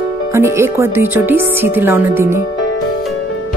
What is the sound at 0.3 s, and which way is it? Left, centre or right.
Music, centre.